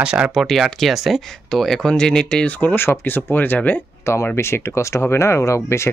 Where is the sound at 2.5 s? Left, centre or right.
Left.